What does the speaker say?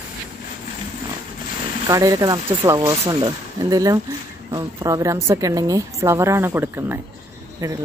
കടയിലൊക്കെ നിറച്ച് ഫ്ലവേഴ്സുണ്ട്. എന്തെങ്കിലും പ്രോഗ്രാംസൊക്കെ ഉണ്ടെങ്കിൽ ഫ്ലവറാണ് കൊടുക്കുന്നത്.